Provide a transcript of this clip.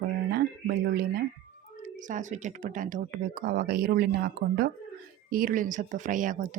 ಬೆಳ್ಳುಳ್ಳಿನ. ಸಾಸಿವೆ ಚಟ್ಪಟ ಅಂತ ಹುಟ್ಟಬೇಕು. ಆವಾಗ ಈರುಳ್ಳಿನ ಹಾಕ್ಕೊಂಡು ಈರುಳ್ಳಿನ ಸ್ವಲ್ಪ ಫ್ರೈ ಆಗೋ.